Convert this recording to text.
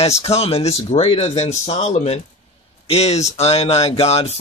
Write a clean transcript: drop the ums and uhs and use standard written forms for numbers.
Has come, and this greater than Solomon is I and I God.